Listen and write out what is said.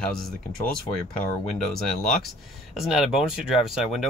Houses the controls for your power windows and locks. As an added bonus, your driver's side window.